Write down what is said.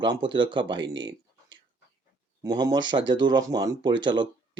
গ্রাম প্রতিরক্ষা বাহিনী। মোহাম্মদ সাজ্জাদুর রহমান, পরিচালক।